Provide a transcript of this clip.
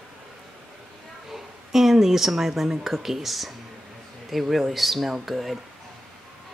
And these are my lemon cookies. They really smell good.